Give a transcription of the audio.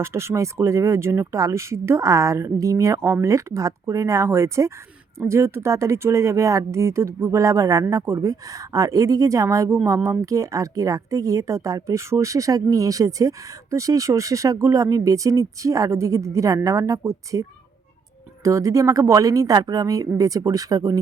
10টার সময় স্কুলে যাবে, ওর জন্য একটু আলু সিদ্ধ আর ডিমের অমলেট ভাত করে নেওয়া হয়েছে, যেহেতু তাড়াতাড়ি চলে যাবে আর দিদি তো দুপুরবেলা আবার রান্না করবে। আর এদিকে জামাইবাবু মাম্মামকে আর কি রাখতে গিয়ে তো তারপরে সর্ষে শাক নিয়ে এসেছে, তো সেই সর্ষে শাকগুলো আমি বেছে নিচ্ছি। আর ওদিকে দিদি রান্নাবান্না করছে, তো দিদি আমাকে বলেনি, তারপরে আমি বেছে পরিষ্কার করে।